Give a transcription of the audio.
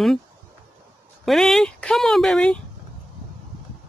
Winnie, come on, baby.